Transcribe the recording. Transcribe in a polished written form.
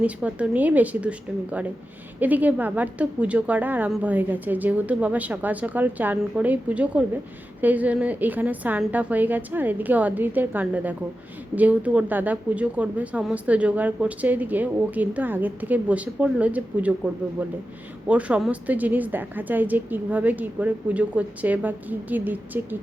জিনিসপত্র নিয়ে বেশি দুষ্টুমি করে। এদিকে বাবার তো পুজো করা আরম্ভ হয়ে গেছে, যেহেতু বাবা সকাল সকাল চান করেই পুজো করবে, সেই জন্য এখানে স্নানটা হয়ে গেছে। আর এদিকে অদ্রিতের কাণ্ড দেখো, যেহেতু ওর দাদা পুজো করবে, সমস্ত জোগাড় করছে, এদিকে ও কিন্তু আগের থেকে বসে পড়লো যে পুজো করবে বলে। ওর সমস্ত জিনিস দেখা যায় যে কীভাবে কী করে পুজো করছে বা কী কী দিচ্ছে কী।